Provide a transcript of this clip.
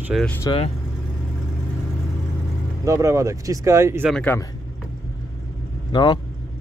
Jeszcze, jeszcze. Dobra, Ładek, wciskaj i zamykamy. No.